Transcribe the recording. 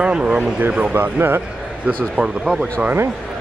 Or romangabriel.net. This is part of the public signing.